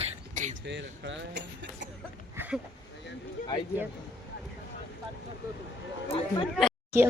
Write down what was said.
છે રખડા.